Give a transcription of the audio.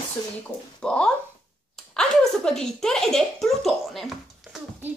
Adesso vi dico un po'. Anche questo qua glitter ed è Plutone. Il